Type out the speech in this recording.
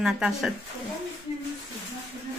Наташа.